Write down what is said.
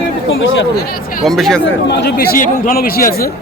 কম বেশি আছে। কম বেশি আছে। মাংস বেশি, একটু উঠানো বেশি আছে।